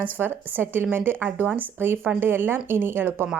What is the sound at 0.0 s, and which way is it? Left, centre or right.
Speech, right.